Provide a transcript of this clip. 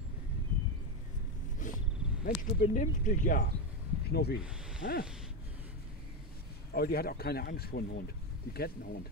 Mensch, du benimmst dich ja, Schnuffi. Hä? Aber die hat auch keine Angst vor dem Hund. Die kennt einen Hund.